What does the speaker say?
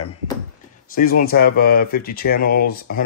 So these ones have 50 channels,